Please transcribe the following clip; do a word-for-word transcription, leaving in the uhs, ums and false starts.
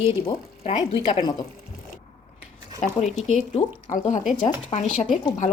দিয়ে দিব প্রায় দুই কাপের মতো। তারপর এটিকে একটু আলতো হাতে জাস্ট পানির সাথে খুব ভালো।